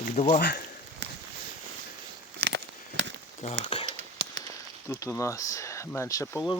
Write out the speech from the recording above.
Два. Так. Тут у нас менше половини.